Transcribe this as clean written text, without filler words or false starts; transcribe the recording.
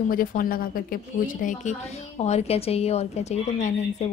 मुझे फ़ोन लगा करके पूछ रहे हैं कि और क्या चाहिए और क्या चाहिए। तो मैंने इनसे।